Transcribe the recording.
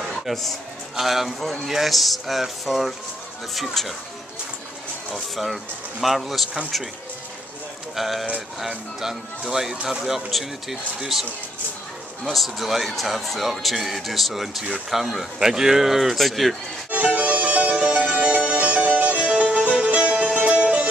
Yes. I'm voting yes for the future of our marvellous country, and I'm delighted to have the opportunity to do so. I'm not so delighted to have the opportunity to do so into your camera. Thank you, thank you.